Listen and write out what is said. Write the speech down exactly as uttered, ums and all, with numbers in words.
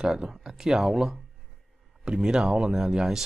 Aqui é a aula, primeira aula, né, aliás,